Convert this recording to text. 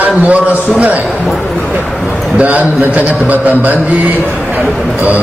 Muara sungai dan rancangan tebatan banjir.